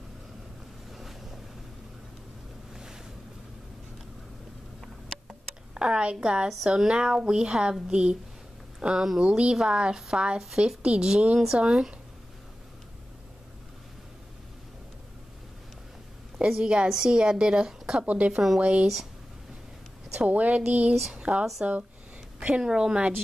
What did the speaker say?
Alright guys, so now we have the Levi 550 jeans on. As you guys see, I did a couple different ways to wear these. I also pinroll my